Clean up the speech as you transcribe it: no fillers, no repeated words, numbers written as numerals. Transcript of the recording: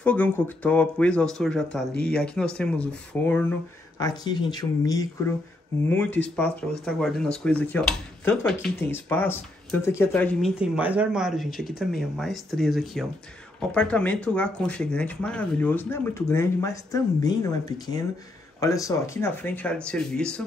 Fogão cooktop, o exaustor já tá ali. Aqui nós temos o forno. Aqui, gente, o micro. Muito espaço para você estar guardando as coisas aqui, ó. Tanto aqui tem espaço, tanto aqui atrás de mim tem mais armário, gente. Aqui também, ó, mais três aqui, ó. Um apartamento aconchegante, maravilhoso. Não é muito grande, mas também não é pequeno. Olha só, aqui na frente a área de serviço.